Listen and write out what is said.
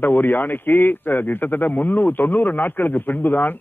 ஒரு யானைக்கு கிட்டத்தட்ட 390 நாட்களுக்கு பின்புதான்.